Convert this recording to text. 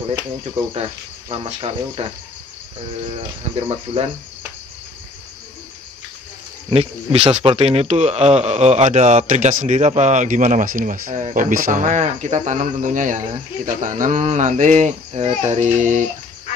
Kulit ini juga udah lama sekali, udah hampir 4 bulan. Ini bisa seperti ini tuh ada triknya sendiri apa gimana Mas ini Mas? Kok Kan bisa? Pertama kita tanam tentunya ya, kita tanam nanti dari